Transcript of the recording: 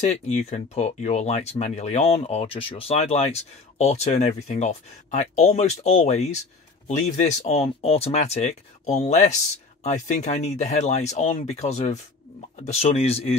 You can put your lights manually on, or just your side lights, or turn everything off. I almost always leave this on automatic unless I think I need the headlights on because of the sun is